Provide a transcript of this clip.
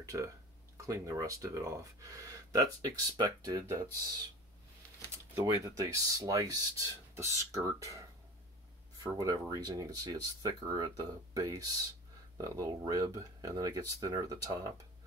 To clean the rest of it off. That's expected. That's the way that they sliced the skirt for whatever reason. You can see it's thicker at the base, that little rib, and then it gets thinner at the top.